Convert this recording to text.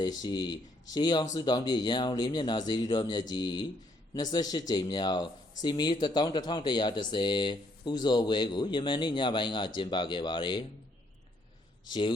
ရှိရှေးဟောင်းဆုတောင်းပြည့်ရန်အောင်လေးမျက်နှာစေတီတော်မြတ်ကြီး28ကြိမ်မြောက်စီမီ1110ပူဇော်ပွဲကိုယမန်နေ့ညပိုင်းကကျင်းပခဲ့ပါတယ်။ရှေး။